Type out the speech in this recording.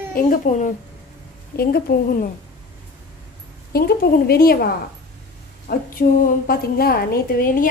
எங்கே போகணும்? எங்கே போகணும்? எங்கே போகணும்? வெளியே வா. அச்சோ, பார்த்தீங்களா, நேற்று வெளியே.